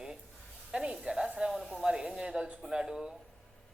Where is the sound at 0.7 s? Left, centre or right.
Right.